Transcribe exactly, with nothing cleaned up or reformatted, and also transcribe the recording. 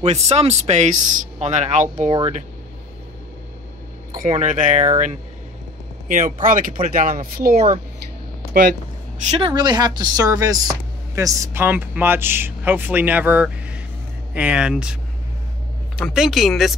With some space on that outboard corner there, and you know, probably could put it down on the floor, but shouldn't really have to service this pump much, hopefully never. And I'm thinking this